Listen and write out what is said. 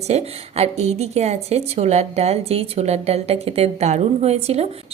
আর এইদিকে আছে ছোলার ডাল, যেই ছোলার ডালটা খেতে দারুণ হয়েছিল।